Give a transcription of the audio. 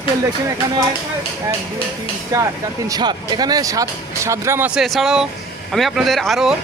তেল দেখছেন এখানে 1 2 3 4 4 3 7, এখানে 7 ড্রাম আছে। এছাড়াও আমি আপনাদের আরও